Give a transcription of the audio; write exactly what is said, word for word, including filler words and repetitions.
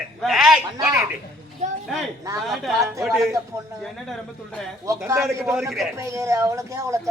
ஏய், போடி. டேய், வாடா. நாங்க பார்த்து வளர்ந்த பொண்ணு. என்னடா ரொம்ப சொல்ற? உக்காந்து ஒண்ணுக்கு பெய்கிற அவளுக்கே அவ்வளவு.